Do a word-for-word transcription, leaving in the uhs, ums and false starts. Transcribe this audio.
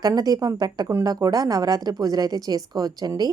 అఖండ దీపం పెట్టకుండా కూడా నవరాత్రి పూజలు అయితే చేసుకోవచ్చండి.